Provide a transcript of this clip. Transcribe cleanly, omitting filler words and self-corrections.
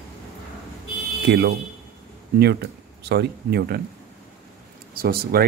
Kilo Newton, sorry, Newton. So write.